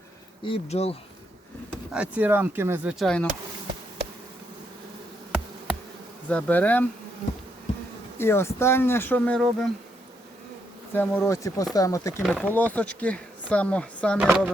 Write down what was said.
І бджол. А ці рамки ми, звичайно, заберемо. І останнє, що ми робимо, в цьому році поставимо такі ми полосочки, самі робимо.